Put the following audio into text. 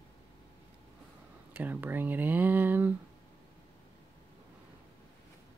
Gonna bring it in.